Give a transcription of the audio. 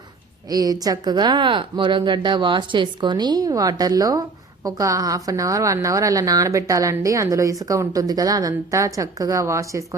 ఈ చక్కగా మొరంగడ్డ వాష్ చేసుకొని వాటర్లో ఒక half an hour 1 hour అలా నానబెట్టాలండి. అందులో ఇసుక ఉంటుంది కదా, అదంతా చక్కగా వాష్ చేసుకొని.